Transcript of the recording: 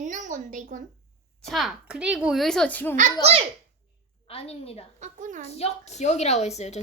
있는 건데 이건. 자, 그리고 여기서 지금 우리가 꿀! 아닙니다. 아, 꿀 아니. 기억이라고 했어요. 저.